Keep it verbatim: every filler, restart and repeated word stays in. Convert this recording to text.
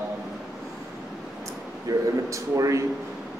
Um, your inventory.